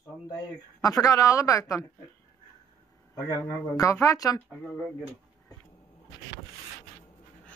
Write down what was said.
Someday. I forgot all about them. Okay, I'm gonna go fetch them. I'm gonna go get them.